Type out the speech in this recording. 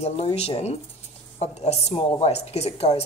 Illusion of a smaller waist because it goes